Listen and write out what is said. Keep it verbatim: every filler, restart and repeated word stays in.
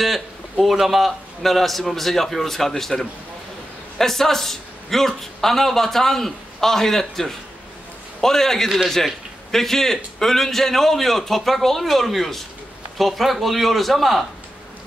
Uğurlama merasimimizi yapıyoruz kardeşlerim. Esas yurt, ana vatan ahirettir. Oraya gidilecek. Peki ölünce ne oluyor? Toprak olmuyor muyuz? Toprak oluyoruz ama